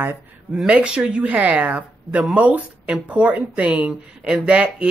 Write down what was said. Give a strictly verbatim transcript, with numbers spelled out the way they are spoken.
Make sure you have the most important thing, and that